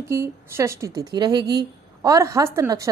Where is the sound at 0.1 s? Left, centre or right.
Centre.